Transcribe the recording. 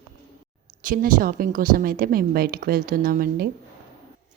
చిన్న షాపింగ్ కోసం అయితే మేము బయటికి వెళ్తున్నామండి.